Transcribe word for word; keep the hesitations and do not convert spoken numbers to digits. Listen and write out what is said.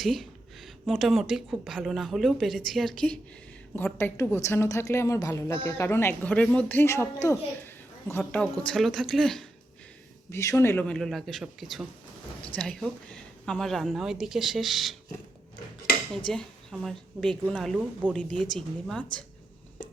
মোটামুটি খুব ভালো না হলেও পেরেছি আর কি। ঘরটা একটু গোছানো থাকলে আমার ভালো লাগে, কারণ এক ঘরের মধ্যেই সব তো, ঘরটা অগোছালো থাকলে ভীষণ এলোমেলো লাগে সব কিছু। যাই হোক, আমার রান্না ওইদিকে শেষ। এই যে আমার বেগুন আলু বড়ি দিয়ে চিংড়ি মাছ।